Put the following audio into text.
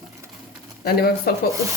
ನಾನಿವಾಗ ಸ್ವಲ್ಪ ಉಪ್ಪು.